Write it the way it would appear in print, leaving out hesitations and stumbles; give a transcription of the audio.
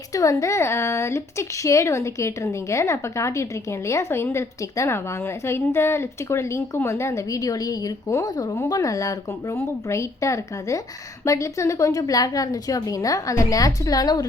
Next வந்து lipstick shade வந்து கேட்டிருந்தீங்க. நான் இப்போ காட்டிகிட்டு இருக்கேன் இல்லையா? ஸோ இந்த லிப்ஸ்டிக் தான் நான் வாங்கினேன். ஸோ இந்த லிப்ஸ்டிக்கோட லிங்க்கும் வந்து அந்த வீடியோலேயே இருக்கும். ஸோ ரொம்ப நல்லாயிருக்கும், ரொம்ப பிரைட்டாக இருக்காது. பட் லிப்ஸ் வந்து கொஞ்சம் பிளாக்காக இருந்துச்சு அப்படின்னா அந்த நேச்சுரலான ஒரு